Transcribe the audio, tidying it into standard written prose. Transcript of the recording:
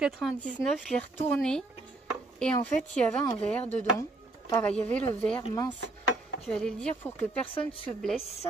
99, je l'ai retourné. Et en fait, il y avait un verre dedans. Enfin, il y avait le verre, mince. Je vais aller le dire pour que personne se blesse.